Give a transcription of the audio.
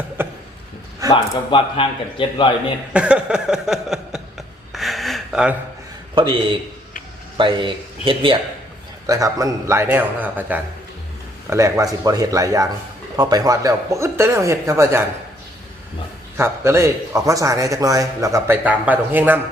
บ้านกับวัดห่างกัน 700 เมตร พอดีไปเฮ็ดเวียกนะครับ มันหลายแนวนะครับอาจารย์ ตอนแรกว่าสิบ่ได้เฮ็ดหลายอย่าง พอไปฮอดแล้วบ่อึดแต่แนวเฮ็ดครับอาจารย์ ครับ ก็เลยออกมาช้าแหน่จักหน่อย แล้วก็ไปตามป้าดงเฮงนำ